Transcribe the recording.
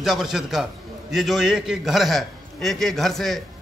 प्रजा परिषद का ये जो एक एक घर है, एक एक घर से।